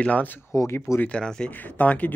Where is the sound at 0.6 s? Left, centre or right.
Left.